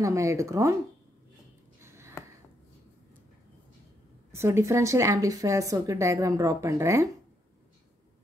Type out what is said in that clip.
நம்ம எடுக்கிறோம். So differential amplifier circuit diagram draw பண்ணுறேன்.